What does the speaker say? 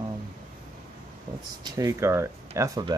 Let's take our f of